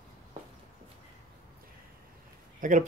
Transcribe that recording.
I got a